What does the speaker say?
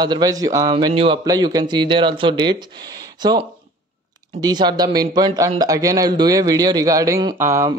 Otherwise, when you apply, you can see there also dates. So these are the main point, and again I will do a video regarding